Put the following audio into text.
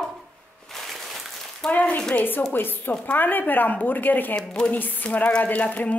Poi ho ripreso questo pane per hamburger che è buonissimo, raga, della Tre.